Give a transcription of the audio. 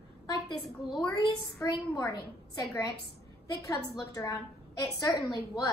Like this glorious spring morning, said Gramps. The cubs looked around. It certainly was.